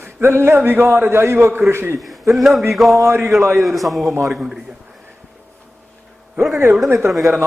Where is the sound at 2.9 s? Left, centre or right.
Right.